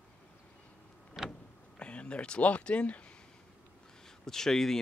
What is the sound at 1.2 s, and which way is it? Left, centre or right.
Vehicle, centre.